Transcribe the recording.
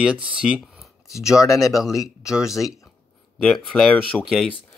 Ici, Jordan Eberle, jersey de Fleer Showcase.